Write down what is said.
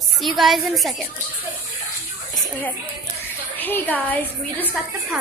See you guys in a second. Okay. Hey guys, we just got the